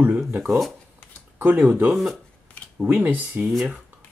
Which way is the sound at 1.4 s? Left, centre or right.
Right.